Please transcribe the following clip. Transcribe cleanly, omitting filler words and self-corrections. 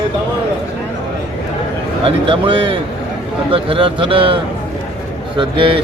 आणि त्यामुळे आता खऱ्या अर्थानं श्रद्धेय.